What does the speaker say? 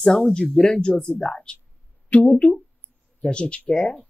De grandiosidade. Tudo que a gente quer.